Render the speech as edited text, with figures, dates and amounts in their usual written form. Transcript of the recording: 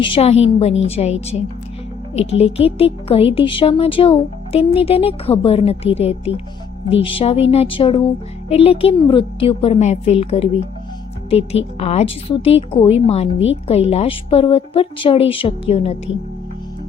દિશાહીન બની જાય છે, એટલે કે તે કઈ દિશામાં જવું તેમની તેને ખબર નથી રહેતી. દિશા વિના ચડવું એટલે કે મૃત્યુ પર મહેફિલ કરવી. તેથી આજ સુધી કોઈ માનવી કૈલાશ પર્વત પર ચડી શક્યો નથી.